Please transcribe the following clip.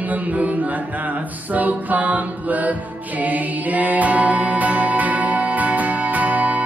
The moonlight, not so complicated.